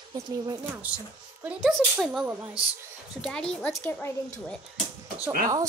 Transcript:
with me right now. So, but it doesn't play lullabies. So, Daddy, let's get right into it. So I'll